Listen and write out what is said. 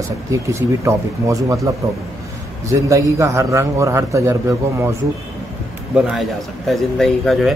सकती है किसी भी टॉपिक। मौज़ू मतलब टॉपिक। ज़िंदगी का हर रंग और हर तजर्बे को मौज़ू बनाया जा सकता है। ज़िंदगी का जो है।